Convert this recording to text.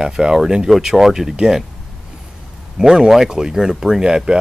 Half hour, then go charge it again. More than likely, you're going to bring that